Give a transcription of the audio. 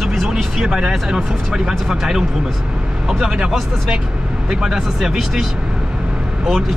Sowieso nicht viel bei der S150, weil die ganze Verkleidung drum ist. Hauptsache der Rost ist weg. Denk mal, das ist sehr wichtig. Und ich